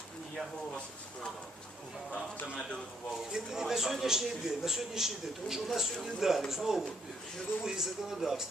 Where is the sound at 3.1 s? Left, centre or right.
Centre.